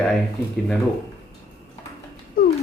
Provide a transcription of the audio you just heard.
ไอจึงกินนะลูก